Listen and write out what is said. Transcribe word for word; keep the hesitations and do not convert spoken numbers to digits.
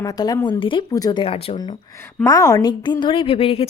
মাতলা মন্দিরে পুজো দেওয়ার জন্য। মা অনেক দিন ধরেই ভেবে রেখেছে।